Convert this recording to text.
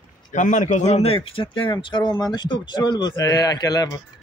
Hammani ko'zini Qo'limdagi perchatkani ham chiqaryapman-da, чтобы chiroyli bo'lsin. Akalar.